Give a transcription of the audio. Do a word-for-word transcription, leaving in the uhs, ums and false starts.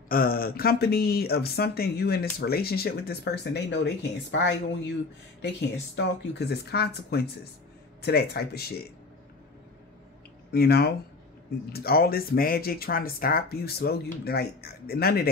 a company, of something, you in this relationship with this person, they know they can't spy on you. They can't stalk you because there's consequences to that type of shit. You know, all this magic trying to stop you, slow you, like none of that.